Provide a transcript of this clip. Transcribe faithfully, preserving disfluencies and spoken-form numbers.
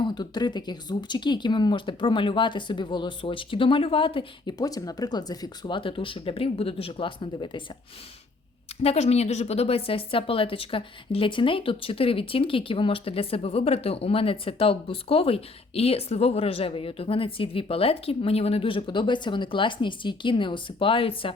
Тут три таких зубчики, які ви можете промалювати собі волосочки, домалювати, і потім, наприклад, зафіксувати тушу для брів, буде дуже класно дивитися. Також мені дуже подобається ось ця палеточка для тіней. Тут чотири відтінки, які ви можете для себе вибрати. У мене це тауп бусковий і сливово-рожевий. От у мене ці дві палетки, мені вони дуже подобаються, вони класні, стійкі, не осипаються.